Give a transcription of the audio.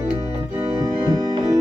(no speech)